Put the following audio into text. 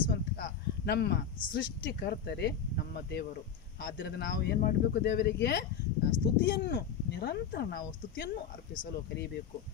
ನಮ್ಮ ಸೃಷ್ಟಿಕರ್ತರೇ ನಮ್ಮ ದೇವರು. ಆದ್ದರಿಂದ ನಾವು ಏನು ಮಾಡಬೇಕು? ದೇವರಿಗೆ ಸ್ತುತಿಯನ್ನು ನಿರಂತರ ನಾವು ಸ್ತುತಿಯನ್ನು ಅರ್ಪಿಸಲು ಕಲಿಯಬೇಕು.